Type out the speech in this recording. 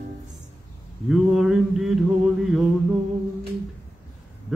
You are indeed holy, O Lord,